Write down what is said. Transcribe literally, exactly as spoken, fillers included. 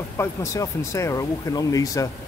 Both myself and Sarah are walking along these uh,